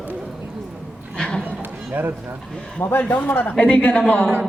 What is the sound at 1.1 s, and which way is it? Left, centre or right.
Horse, centre.